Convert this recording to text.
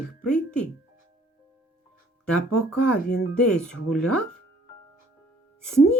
Прийти. Та поки він десь гуляв, сніг.